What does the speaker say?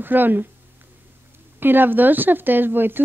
Χρόνου. Οι ραβδώσεις αυτές βοηθούν.